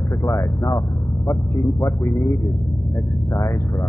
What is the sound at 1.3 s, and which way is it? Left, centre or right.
A man's voice, left.